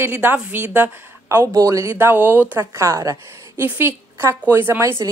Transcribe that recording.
Ele dá vida ao bolo, ele dá outra cara. E fica a coisa mais linda.